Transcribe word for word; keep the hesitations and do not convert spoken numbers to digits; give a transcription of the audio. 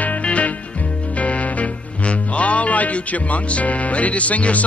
All right, you chipmunks, ready to sing your song?